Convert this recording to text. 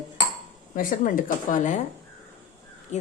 Measurement கப்பால்.